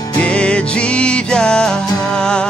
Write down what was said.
Yeje ibyaha.